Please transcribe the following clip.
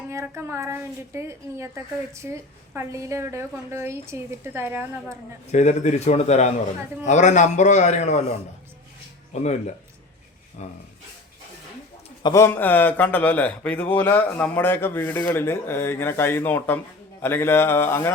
ഇറക്കം മാറാൻ വേണ്ടിയിട്ട് നീയത്തൊക്കെ വെച്ച് പള്ളിയിലെവിടെയോ കൊണ്ടുപോയി ചെയ്തിട്ട് തരാമെന്നാ പറഞ്ഞ. ചെയ്തിട്ട് തിരിച്ചു കൊണ്ട് തരാമെന്ന് പറഞ്ഞു. അവരുടെ നമ്പറോ കാര്യങ്ങളോ വല്ലതും ഉണ്ടോ? ഒന്നുമില്ല. ആ, അപ്പം കണ്ടല്ലോ അല്ലേ? അപ്പം ഇതുപോലെ നമ്മുടെയൊക്കെ വീടുകളിൽ ഇങ്ങനെ കൈനോട്ടം അല്ലെങ്കിൽ അങ്ങനെ.